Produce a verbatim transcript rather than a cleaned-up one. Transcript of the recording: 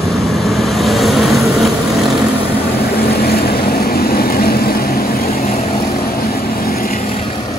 (no speech)